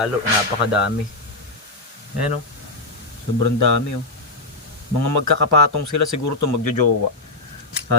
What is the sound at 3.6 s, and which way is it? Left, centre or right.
Speech, left.